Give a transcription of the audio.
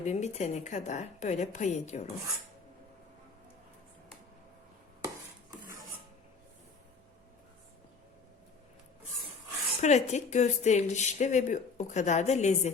Bitene kadar böyle pay ediyorum. Pratik, gösterişli ve bir o kadar da lezzetli.